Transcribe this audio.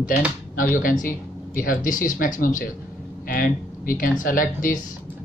Then now you can see we have this is maximum sale, and we can select this.